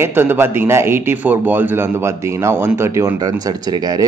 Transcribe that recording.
நேற்று வந்து பார்த்தீங்கன்னா 84 பால்ஸில் வந்து பார்த்தீங்கன்னா 131 ரன்ஸ் அடிச்சிருக்காரு.